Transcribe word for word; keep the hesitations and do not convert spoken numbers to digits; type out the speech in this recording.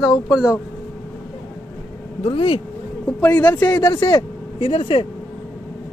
जाओ ऊपर जाओ। दुर्वी ऊपर, इधर से इधर से इधर से।